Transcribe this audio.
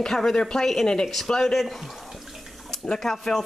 Cover their plate and it exploded. Look how filthy.